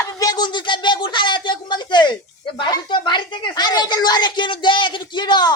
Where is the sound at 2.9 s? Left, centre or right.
Left.